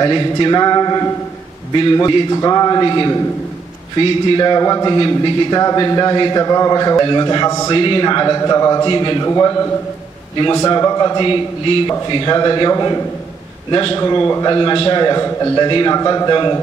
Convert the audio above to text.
الاهتمام بإتقانهم في تلاوتهم لكتاب الله تبارك، المتحصلين على التراتيب الأول لمسابقة لي في هذا اليوم. نشكر المشايخ الذين قدموا.